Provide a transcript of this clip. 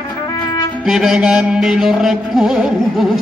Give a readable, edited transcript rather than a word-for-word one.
Viven en mí los recuerdos.